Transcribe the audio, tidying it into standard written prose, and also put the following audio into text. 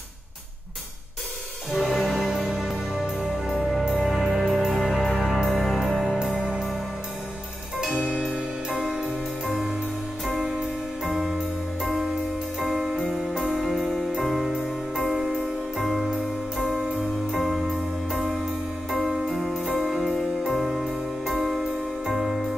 (no speech)